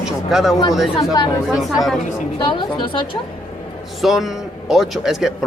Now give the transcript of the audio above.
Cada uno de ellos ha promovido amparos. ¿Todos los 8? Son 8, es que